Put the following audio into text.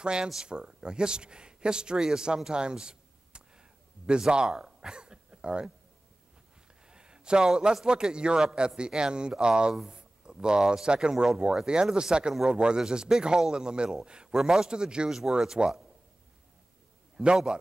Transfer. You know, history is sometimes bizarre, all right? So let's look at Europe at the end of the Second World War. At the end of the Second World War, there's this big hole in the middle where most of the Jews were, it's what? Nobody.